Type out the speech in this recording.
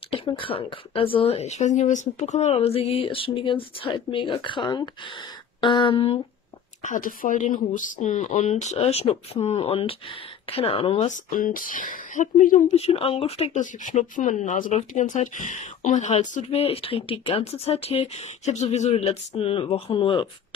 Ich bin krank. Also, ich weiß nicht, ob ihr es mitbekommen habt, aber Sigi ist schon die ganze Zeit mega krank. Hatte voll den Husten und Schnupfen und keine Ahnung was. Und hat mich so ein bisschen angesteckt, dass ich hab Schnupfen, meine Nase läuft die ganze Zeit und mein Hals tut weh. Ich trinke die ganze Zeit Tee. Ich habe sowieso die letzten Wochen nur